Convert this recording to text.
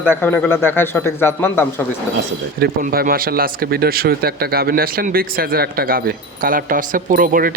দেখাবেন এগুলো দেখায় সঠিক জাতমান দাম সব বিস্তারিত। আচ্ছা দেখ। রিপন ভাই মাশাআল্লাহ আজকে ভিডিওর শুরুতে একটা গাভী নিয়ে আসলেন, বিগ সাইজের একটা গাভী। কালারটা হচ্ছে পুরো বডিটা।